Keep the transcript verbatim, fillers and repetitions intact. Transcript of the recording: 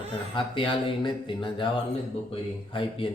હાથી હાલે નથી ના જવાનું નથી, બપોરે ખાઈ પીએ.